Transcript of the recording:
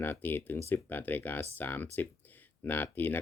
นาทีถึง 18นาฬิกา30 นาทีนะ